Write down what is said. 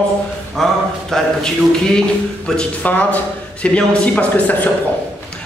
Hein, petit low kick, petite feinte. C'est bien aussi parce que ça surprend.